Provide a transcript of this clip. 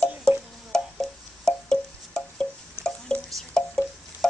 One more circle.